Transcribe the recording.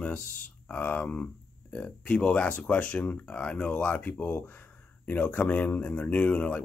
People have asked a question. I know a lot of people, you know, come in and they're new and they're like,